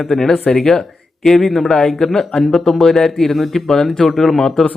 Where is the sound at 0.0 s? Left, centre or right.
Centre.